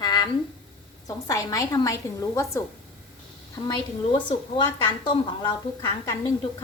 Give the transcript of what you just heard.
ถาม สงสัยไหมทำไมถึงรู้ว่าสุก ทำไมถึงรู้ว่าสุกเพราะว่าการต้มของเราทุกครั้งการนึ่งทุกครั้ง